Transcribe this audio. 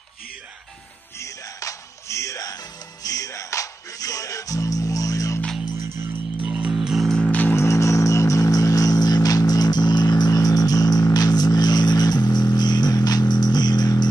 Get out, get out, get out, get out, get out.